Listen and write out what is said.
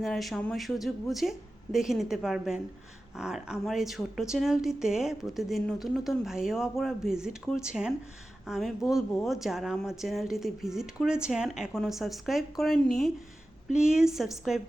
আপনারা সময় সুযোগ বুঝে দেখে নিতে পারবেন। আর আমার এই ছোট্ট চ্যানেলটিতে প্রতিদিন নতুন নতুন ভাইয়া আপুরা ভিজিট করছেন। আমি বলবো, যারা আমার চ্যানেলটিতে ভিজিট করেছেন, এখনও সাবস্ক্রাইব করেননি, প্লিজ সাবস্ক্রাইব।